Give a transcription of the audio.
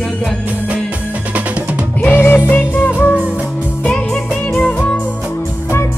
गगन में। फिर से कहो, कहते रहो।